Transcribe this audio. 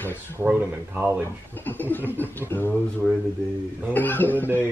My scrotum in college. Those were the days. Those were the days.